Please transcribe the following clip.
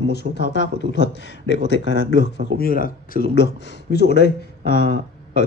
Một số thao tác của thủ thuật để có thể cài đặt được và cũng như là sử dụng được. Ví dụ ở đây ở.